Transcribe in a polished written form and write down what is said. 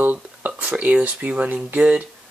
For AOSP running good.